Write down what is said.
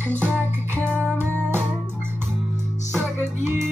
Comes like a comet, suck at you.